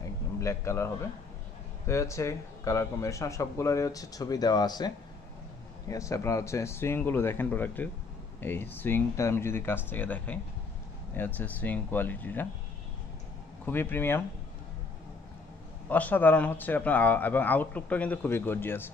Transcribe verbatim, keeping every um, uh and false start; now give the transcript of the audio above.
একদম black colour হবে। তো এই হচ্ছে কালার কম্বিনেশন, সবগুলোরই হচ্ছে ছবি দেওয়া আছে, ঠিক আছে। আপনারা হচ্ছে সুইংগুলো দেখেন প্রোডাক্টের, এই সুইংটা আমি যদি কাছ থেকে দেখাই, এই হচ্ছে সুইং কোয়ালিটিটা খুবই প্রিমিয়াম, অসাধারণ হচ্ছে আপনার, এবং আউটলুকটা কিন্তু খুবই গর্জিয়াস।